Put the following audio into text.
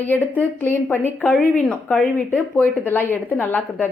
எடுத்து க்ளீன் பண்ணி கழுவிடணும். கழுவிட்டு போயிட்டு இதெல்லாம் எடுத்து நல்லா.